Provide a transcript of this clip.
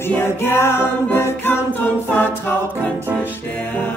Ihr gern bekannt und vertraut, könnt ihr sterben.